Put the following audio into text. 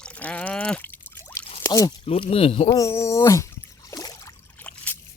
เอาหลุดมือ โอ้ย